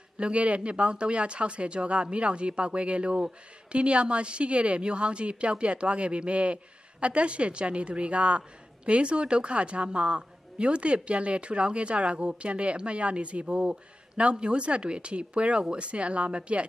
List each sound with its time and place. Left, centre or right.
0.2 s a woman's voice: right